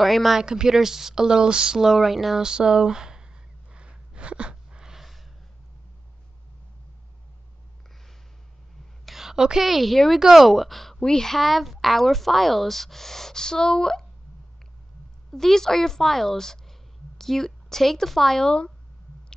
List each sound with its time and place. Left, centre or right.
0.0 s a woman's voice: centre
0.4 s speech: centre
3.7 s a sound: right
4.9 s snort: centre
9.0 s a sound: centre
9.7 s a woman's voice: centre
15.3 s a woman's voice: centre